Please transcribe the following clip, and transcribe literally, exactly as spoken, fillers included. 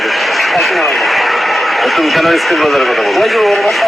তুমি কেন স্টিল বাজারের কথা বলো? ওই যে ওর বাসা।